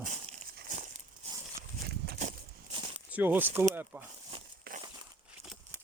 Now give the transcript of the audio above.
Цього склепа.